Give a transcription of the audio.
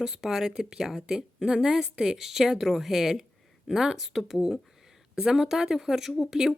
Розпарити п'яти, нанести щедро гель на стопу, замотати в харчову плівку.